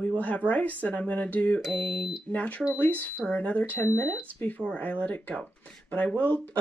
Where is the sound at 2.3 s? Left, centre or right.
Left.